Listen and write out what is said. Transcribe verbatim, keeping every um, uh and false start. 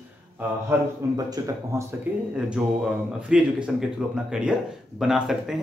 हर उन बच्चों तक पहुंच सके जो फ्री एजुकेशन के थ्रू अपना करियर बना सकते हैं।